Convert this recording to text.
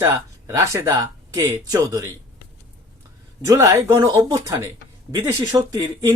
রাশেদা কে চৌধুরী। জুলাই গণ অভ্যুত্থানে বিদেশি শক্তির।